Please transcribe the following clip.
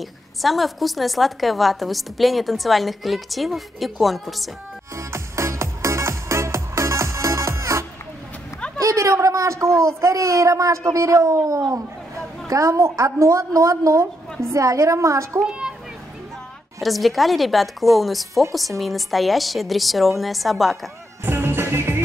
Самая вкусная сладкая вата, выступления танцевальных коллективов и конкурсы. И берем ромашку, скорее ромашку берем. Кому? Одну, одну, одну. Взяли ромашку. Развлекали ребят клоуны с фокусами и настоящая дрессированная собака.